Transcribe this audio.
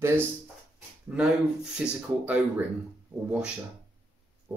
There's no physical O-ring or washer.